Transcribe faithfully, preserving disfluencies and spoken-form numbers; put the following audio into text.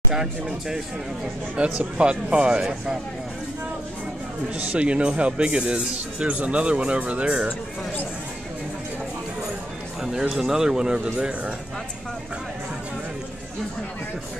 Documentation of the That's a pot pie. Pot pie. And just so you know how big it is, there's another one over there. And there's another one over there. Lots of pot pies.